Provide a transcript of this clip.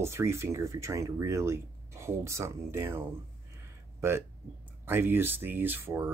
Three finger if you're trying to really hold something down. But I've used these for